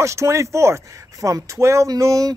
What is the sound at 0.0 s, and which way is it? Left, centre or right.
Speech, right.